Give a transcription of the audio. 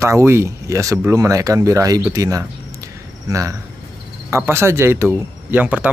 Ketahui ya sebelum menaikkan birahi betina. Nah, apa saja itu? Yang pertama.